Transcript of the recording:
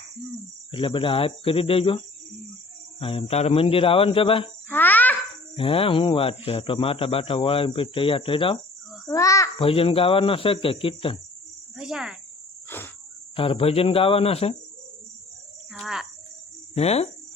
એટલે બધા હાઈપ કરી દેજો. હા, એમ તારે મંદિર આવવાનું છે ભાઈ? હા. હે, હું વાત છે? તો માતા બાટા વળાવીને પછી તૈયાર થઈ જાઓ. વાહ. ભજન ગાવાના છે કે કીર્તન? ભજન. તારે ભજન ગાવાના છે? હા. હે?